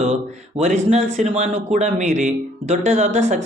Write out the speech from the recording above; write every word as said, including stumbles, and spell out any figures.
Original ಸಿನಿಮಾನು ಕೂಡ ಮೀರಿ ದೊಡ್ಡದಾದ ಸಕ್ಸಸ್.